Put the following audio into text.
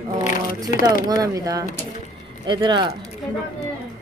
둘 다 응원합니다. 애들아.